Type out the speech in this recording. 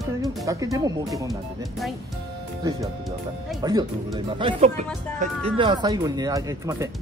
だけでも儲けもんなんでね。はい。ぜひやってください。はい。ありがとうございます。はい、ストップ。はい、じゃあ最後にね、すいません。